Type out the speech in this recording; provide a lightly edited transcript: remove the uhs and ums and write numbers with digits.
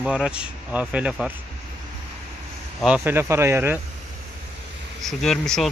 Bu araç AFL far. AFL far ayarı şu görmüş.